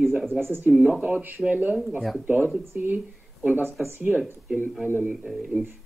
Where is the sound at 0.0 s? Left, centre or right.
Centre.